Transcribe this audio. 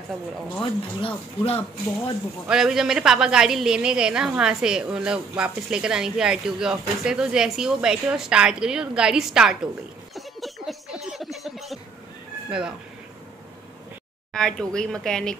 सा बुरा हो। बहुत बुरा बुरा, बहुत बहुत। और अभी जब मेरे पापा गाड़ी लेने गए ना वहाँ से, मतलब वापस लेकर आनी थी आरटीओ के ऑफिस से, तो जैसे ही वो बैठे और स्टार्ट करी तो गाड़ी स्टार्ट हो गई। बताओ, स्टार्ट हो गई। मैकेनिक।